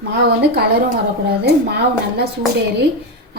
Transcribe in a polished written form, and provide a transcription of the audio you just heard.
மாவு வந்து கலரும் வரக்கூடாது. மாவு நல்லா சூடேறி.